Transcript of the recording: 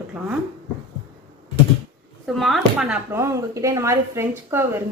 So mark பண்ண அப்புறம் உங்ககிட்ட இந்த மாதிரி ஃப்ரெஞ்ச் கர்வ்.